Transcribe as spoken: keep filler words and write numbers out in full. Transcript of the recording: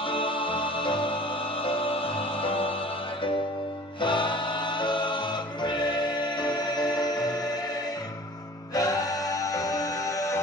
How great thou.